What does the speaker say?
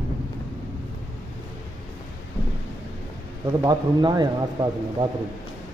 तो बाथरूम ना है यहाँ आसपास में बाथरूम।